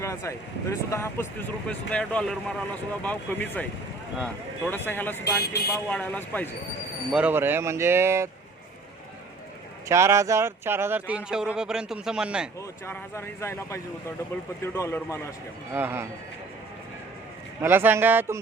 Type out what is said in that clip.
वेगळाच आहे, तरी सुद्धा हा 35 रुपये सुद्धा या डॉलर मालाला सुद्धा भाव कमीच आहे. थोडासा ह्याला सुद्धा आणखीन भाव वाढायलाच पाहिजे. बरोबर आहे. म्हणजे 4000, 4300 रुपयेपर्यंत तुमचं म्हणणं आहे. हो, 4000 ही जायला पाहिजे होतं डबल पत्ती डॉलर माल असल्यामुळे. हां हां मला सांगा.